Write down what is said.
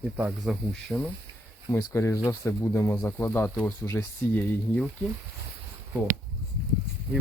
І так загущено. Ми, скоріш за все, будемо закладати ось уже з цієї гілки. То.